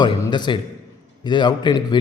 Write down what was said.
இந்த சைடு இது அவுட்லைனுக்கு.